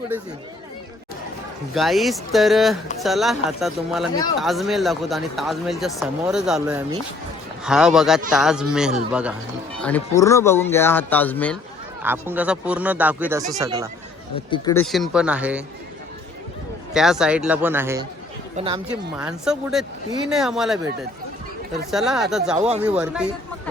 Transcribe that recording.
गाईस, तर चला आता तुम्हाला मी ताजमहल दाखवतो आणि ताजमहलच्या समोरच आलोय आम्ही. हा बघा ताजमहल बघा आणि पूर्ण बघून घ्या हा ताजमहल. आपण कसा पूर्ण दाखवीत असं सगळा. मग तिकडे पण आहे, त्या साईडला पण आहे, पण आमची माणसं कुठे ती नाही आम्हाला भेटत. तर चला आता जाऊ आम्ही वरती.